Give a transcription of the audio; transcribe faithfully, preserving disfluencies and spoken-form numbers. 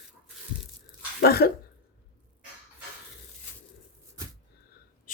Bakın.